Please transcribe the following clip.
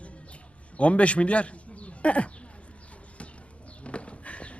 15 milyar.